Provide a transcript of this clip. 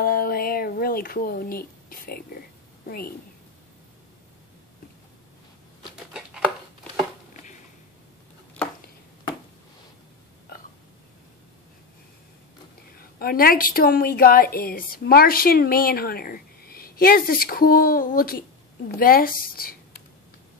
Yellow hair, really cool, neat figure. Green. Our next one we got is Martian Manhunter. He has this cool looking vest.